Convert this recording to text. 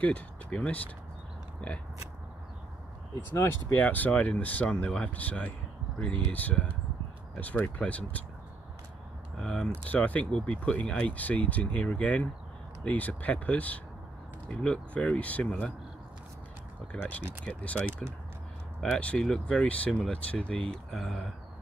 Good, to be honest. Yeah, it's nice to be outside in the sun though, I have to say. It really is, it's very pleasant. So I think we'll be putting 8 seeds in here again. These are peppers. They look very similar. I could actually get this open. They actually look very similar to the